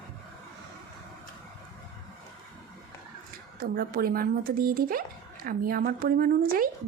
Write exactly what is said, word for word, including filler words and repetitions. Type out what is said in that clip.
তোমরা পরিমাণ মতো দিয়ে দিবে, আমিও আমার পরিমাণ অনুযায়ী।